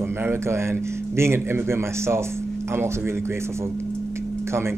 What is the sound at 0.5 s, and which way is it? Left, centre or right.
Speech, right.